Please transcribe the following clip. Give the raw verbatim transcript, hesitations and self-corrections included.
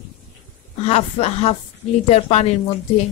Half half litre পানির মধ্যে।